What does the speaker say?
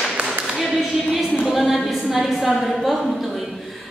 Следующая песня была написана Александрой Пахмутовой.